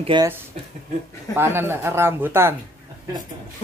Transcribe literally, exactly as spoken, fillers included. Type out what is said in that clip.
Guys, panen rambutan.